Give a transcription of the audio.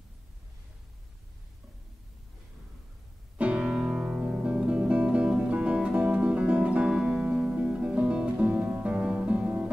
(no speech)